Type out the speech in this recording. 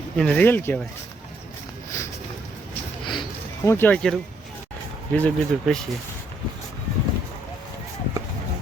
એને રિયલ કહેવાય. શું કહેવાય કર્યું? બીજું બીજું પછી.